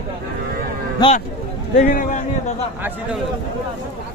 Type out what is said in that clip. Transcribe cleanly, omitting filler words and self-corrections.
ধর দেখি না নিয়ে দাদা। 80 দাম।